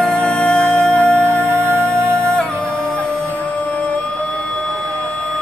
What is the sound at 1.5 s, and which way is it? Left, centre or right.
Music, right.